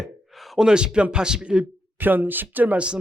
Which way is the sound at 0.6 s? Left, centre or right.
Right.